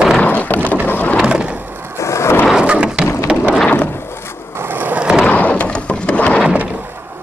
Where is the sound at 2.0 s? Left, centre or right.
Left.